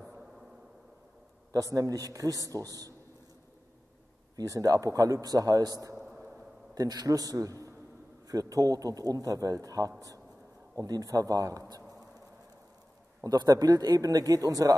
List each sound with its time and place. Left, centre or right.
1.5 s a man's voice: right
4.4 s a man's voice: right
5.9 s a sound: centre
6.7 s a man's voice: right
13.2 s a man's voice: right